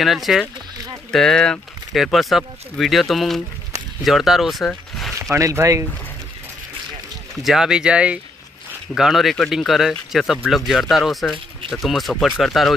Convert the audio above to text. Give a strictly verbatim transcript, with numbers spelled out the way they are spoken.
Channel छे ते एर पर सब वीडियो तुम जोड़ता रहो से। अनिल भाई जहाँ भी जाए गानो रिकॉर्डिंग करे छे सब ब्लॉग जोड़ता रहो से, तो तुम सपोर्ट करता रहो।